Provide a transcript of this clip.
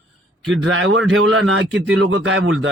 की ड्रायव्हर ठेवला ना की ते लोक काय बोलतात.